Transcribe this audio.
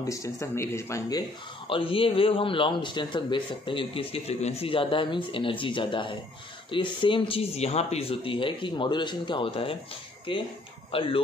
Distance तक नहीं भेज पाएंगे, और ये वेव हम लॉन्ग डिस्टेंस तक भेज सकते हैं क्योंकि इसकी फ्रीक्वेंसी ज़्यादा है, मीन्स एनर्जी ज़्यादा है। तो ये सेम चीज़ यहाँ पे यूज़ होती है कि मॉड्यूलेशन क्या होता है कि अ।